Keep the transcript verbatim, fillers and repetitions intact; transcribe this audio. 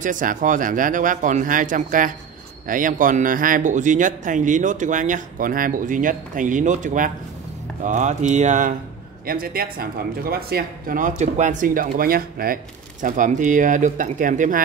Sẽ xả kho giảm giá cho các bác còn hai trăm k. Đấy, em còn hai bộ duy nhất thanh lý nốt cho các bác nhé. Còn hai bộ duy nhất thanh lý nốt cho các bác. Đó thì à, em sẽ test sản phẩm cho các bác xem cho nó trực quan sinh động các bác nhé. Đấy, sản phẩm thì được tặng kèm thêm hai.